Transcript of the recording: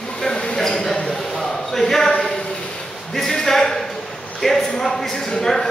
You can bring the center here. So here, this is the tape, small pieces required.